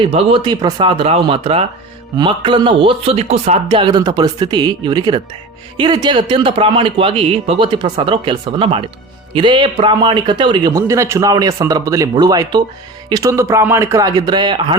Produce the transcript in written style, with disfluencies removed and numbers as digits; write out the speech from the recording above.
ಭಗವತಿ ಪ್ರಸಾದ್ ರಾವ್ ಮಾತ್ರ ಮಕ್ಕಳನ್ನ ಓದಿಸೋದಿಕ್ಕೂ ಸಾಧ್ಯ ಆಗದಂಥ ಪರಿಸ್ಥಿತಿ ಇವರಿಗಿರುತ್ತೆ. ಈ ರೀತಿಯಾಗಿ ಅತ್ಯಂತ ಪ್ರಾಮಾಣಿಕವಾಗಿ ಭಗವತಿ ಪ್ರಸಾದ್ ರಾವ್ ಕೆಲಸವನ್ನ ಮಾಡಿದ್ರು. ಇದೇ ಪ್ರಾಮಾಣಿಕತೆ ಅವರಿಗೆ ಮುಂದಿನ ಚುನಾವಣೆಯ ಸಂದರ್ಭದಲ್ಲಿ ಮುಳುವಾಯಿತು. ಇಷ್ಟೊಂದು ಪ್ರಾಮಾಣಿಕರಾಗಿದ್ದರೆ ಹಣ